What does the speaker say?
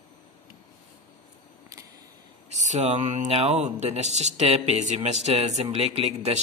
So now the next step is you must simply click the